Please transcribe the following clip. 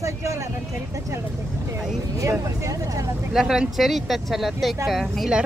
Soy yo, la rancherita chalateca. Ahí está. 100% chalateca. La rancherita chalateca y la